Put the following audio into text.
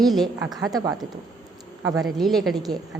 ಲೀಲೆ ಅಗಾಧವಾದುದು. ಅವರ ಲೀಲೆಗಳಿಗೆ.